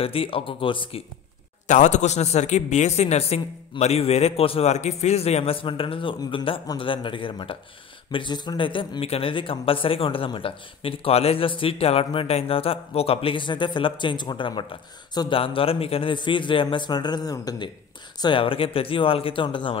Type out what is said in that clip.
ప్రతి ఒక్క కోర్స్కి. తర్వాత క్వశ్చన్ వచ్చేసరికి బీఎస్సీ నర్సింగ్ మరియు వేరే కోర్సుల వారికి ఫీజు రియంబర్స్మెంట్ అనేది ఉంటుందా ఉండదా అని అడిగారన్నమాట. మీరు చూసుకుంటే అయితే మీకు అనేది కంపల్సరీగా ఉంటుందన్నమాట. మీరు కాలేజ్లో సీట్ అలాట్మెంట్ అయిన తర్వాత ఒక అప్లికేషన్ అయితే ఫిల్అప్ చేయించుకుంటారన్నమాట. సో దాని ద్వారా మీకు అనేది ఫీజు రియంబర్స్మెంట్ అనేది ఉంటుంది. సో ఎవరికైతే ప్రతి వాళ్ళకైతే ఉంటుందన్నమాట.